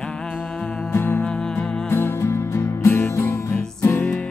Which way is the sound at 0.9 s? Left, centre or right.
Left.